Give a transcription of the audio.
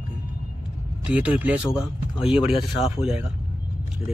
तो ये तो रिप्लेस होगा और ये बढ़िया से साफ़ हो जाएगा।